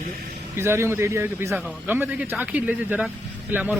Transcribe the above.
પિઝારીઓમાં તેડી આવી કે પીઝા ખાવા, ગમે તે કે ચાખી જ લેજે જરાક, એટલે અમારું.